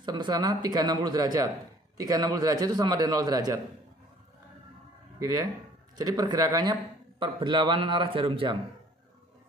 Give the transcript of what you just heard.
Sampai sana 360 derajat. 360 derajat itu sama dengan 0 derajat. Gitu ya. Jadi pergerakannya berlawanan arah jarum jam.